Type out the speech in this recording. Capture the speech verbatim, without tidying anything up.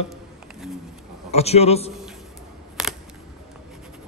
Açıyoruz.